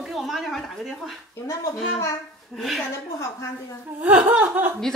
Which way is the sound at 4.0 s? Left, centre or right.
Centre.